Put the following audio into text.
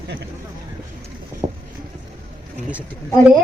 अरे.